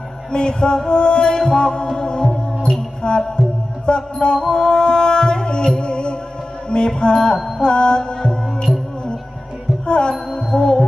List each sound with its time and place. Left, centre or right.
0.3 s music: left
3.8 s music: left
9.8 s music: left